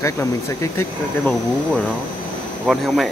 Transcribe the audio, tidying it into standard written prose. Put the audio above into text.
Cách là mình sẽ kích thích cái bầu vú của nó, con heo mẹ.